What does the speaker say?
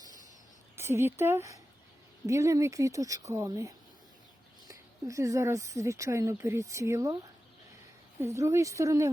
Цвіте білими квіточками. Вже зараз, звичайно, перецвіло. З другої сторони.